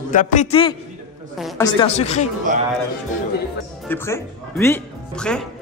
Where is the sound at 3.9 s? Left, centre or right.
Centre.